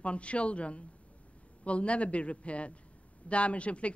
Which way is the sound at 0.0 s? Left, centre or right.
Left.